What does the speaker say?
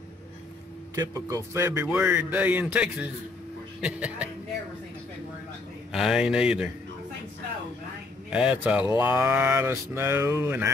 Typical February day in Texas. I ain't never seen a February like this. I ain't either. I've seen snow, but I ain't never. That's a lot of snow and